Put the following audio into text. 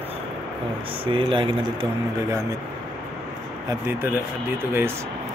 Oh, see, lagi natin itong magagamit. At dito guys,